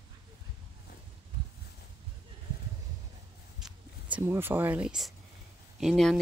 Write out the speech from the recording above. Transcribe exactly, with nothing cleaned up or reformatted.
Some more Farleys. And down